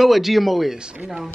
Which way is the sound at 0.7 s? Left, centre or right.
Right.